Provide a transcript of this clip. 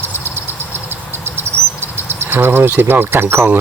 เอาผมสิลองตั้งกล้อง